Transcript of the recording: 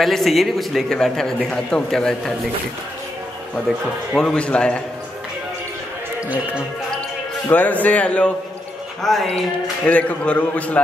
पहले से ये भी कुछ लेके बैठा है, मैं दिखाता हूँ क्या बैठा है लेके। और देखो वो भी कुछ लाया है, देखो गौरव से हेलो हाय। ये देखो गौरव को कुछ लाया।